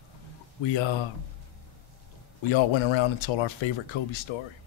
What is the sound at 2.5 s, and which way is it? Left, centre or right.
Speech, left.